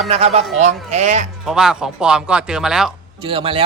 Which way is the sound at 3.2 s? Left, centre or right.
Centre.